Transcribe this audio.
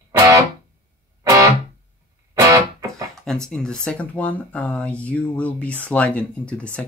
And in the second one, you will be sliding into the